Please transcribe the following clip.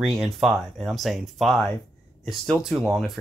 3, and 5. And I'm saying 5 is still too long if you're